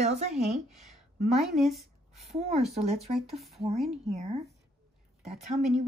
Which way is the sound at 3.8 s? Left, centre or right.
Right.